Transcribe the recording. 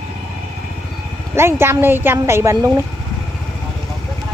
Lấy 100 đi, 100 đầy bình luôn đi.